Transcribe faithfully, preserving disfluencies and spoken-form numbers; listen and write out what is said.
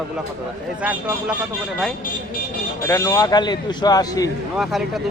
গুলা কত যাচ্ছে? এই চার গুলা কত করে ভাই? এটা নোয়াখালী দুশো আশি। নোয়াখালীটা।